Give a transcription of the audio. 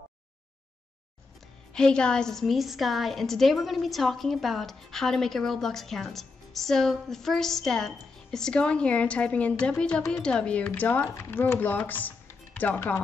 Hey guys, it's me, Sky, and today we're going to be talking about how to make a Roblox account. So the first step is to go in here and typing in www.roblox.com.